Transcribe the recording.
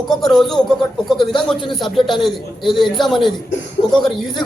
ఒక్కొక్క రోజు ఒక్కొక్క విధంగా వచ్చింది సబ్జెక్ట్ అనేది, ఏది ఎగ్జామ్ అనేది ఒక్కొక్కరు ఈజీ.